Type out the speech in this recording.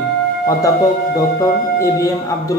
অধ্যাপক doctor ABM Abdul.